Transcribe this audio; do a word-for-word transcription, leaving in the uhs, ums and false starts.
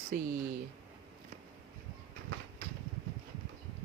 สี่